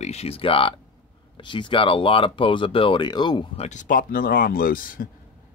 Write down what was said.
She's got. She's got a lot of posability. Ooh, I just popped another arm loose.